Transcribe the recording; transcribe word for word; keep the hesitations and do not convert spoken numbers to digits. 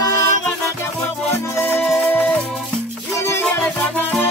Kana kɛ bɔ.